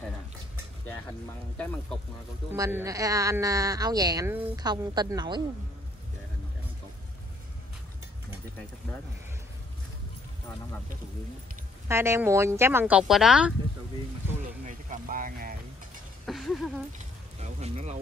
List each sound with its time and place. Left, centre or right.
2.5 s a woman's voice: centre
11.9 s a woman's voice: centre
14.4 s speech: right
16.3 s speech: centre
17.4 s speech: right